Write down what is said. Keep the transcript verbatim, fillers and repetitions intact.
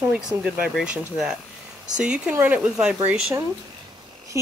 Definitely some good vibration to that. So you can run it with vibration.